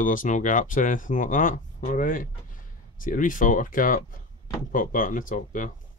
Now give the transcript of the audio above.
There's no gaps or anything like that. Alright, so get a wee filter cap and pop that on the top there.